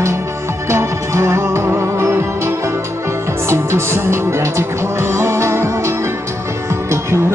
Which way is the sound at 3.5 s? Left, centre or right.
Right.